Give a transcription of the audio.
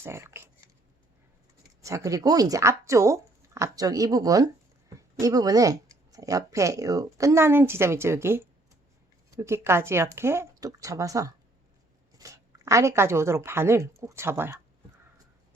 이렇게. 자, 그리고 이제 앞쪽 이 부분을 옆에 요 끝나는 지점 있죠, 여기까지 이렇게 뚝 잡아서 이렇게 아래까지 오도록 반을 꾹 잡아요.